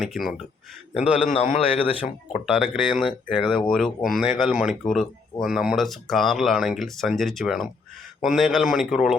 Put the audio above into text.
കാണിക്കുന്നുണ്ട്. എന്തായാലും നമ്മൾ ഏകദേശം കൊട്ടാരക്കരയിൽ നിന്ന് ഏകദേശം ഒരു 1.25 മണിക്കൂർ നമ്മുടെ കാറിലാണെങ്കിൽ സഞ്ചരിച്ച് വേണം. 1.25 മണിക്കൂറോളം.